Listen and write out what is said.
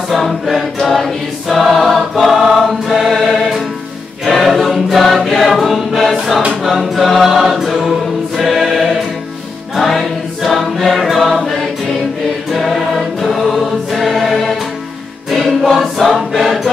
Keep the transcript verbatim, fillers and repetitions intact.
Sampe da isa pame Kelung da ke hum be sam kang da lung ze Nine sam ne ra me ke pe le nu ze Ting wang sam pe.